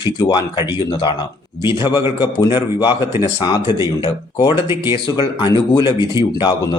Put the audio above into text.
ക്കുവാൻ കഴിയുന്നതാണ്. വിധവകൾക്ക് പുനർവിവാഹത്തിന് സാധ്യതയുണ്ട്. കോടതി കേസുകൾ അനുകൂല വിധിയുണ്ടാകുന്നതാണ്.